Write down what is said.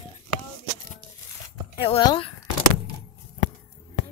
That would be hard. It will?